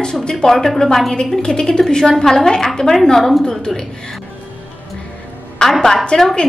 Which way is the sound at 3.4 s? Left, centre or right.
Left.